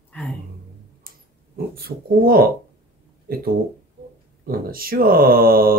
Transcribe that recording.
はい。そこは、なんだ、手話